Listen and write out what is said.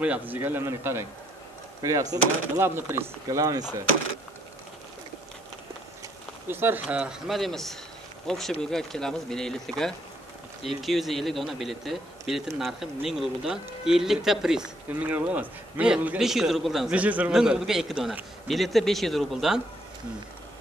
Qo'yapti, jigarlar, mana qarang. Ko'ryapsizmi? Главный приз. Главный si. Do'stlar, nima deymiz? Общий bo'lga kelamiz biletiga. 250 dona bileti, biletning narxi 1000 rubldan 50 ta priz. 1000 rubl emas. 1000 rublga 500 rubldan. 500 rubldan. 1000 rublga 2 dona. Bileti 500 rubldan.